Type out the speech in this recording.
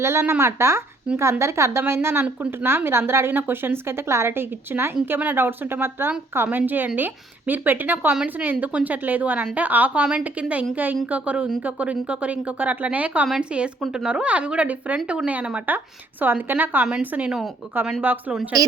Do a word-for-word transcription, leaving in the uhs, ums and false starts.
పిల్లలన్నమాట. ఇంకా అందరికీ అర్థమైందని అనుకుంటున్నా. మీరు అందరూ అడిగిన క్వశ్చన్స్కి అయితే క్లారిటీ ఇచ్చిన. ఇంకేమైనా డౌట్స్ ఉంటే మాత్రం కామెంట్ చేయండి. మీరు పెట్టిన కామెంట్స్ నేను ఎందుకు ఉంచట్లేదు అని అంటే, ఆ కామెంట్ కింద ఇంకా ఇంకొకరు ఇంకొకరు ఇంకొకరు ఇంకొకరు అట్లనే కామెంట్స్ చేసుకుంటున్నారు. అవి కూడా డిఫరెంట్గా ఉన్నాయి అనమాట. సో అందుకని ఆ కామెంట్స్ నేను కామెంట్ బాక్స్లో ఉంచట్లేదు.